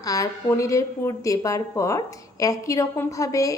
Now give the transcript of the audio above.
আর পনিরের পুর দেবার পর একই রকমভাবে।